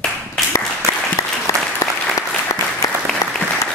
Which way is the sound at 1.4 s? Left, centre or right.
Left.